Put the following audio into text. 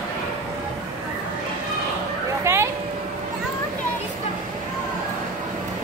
You okay?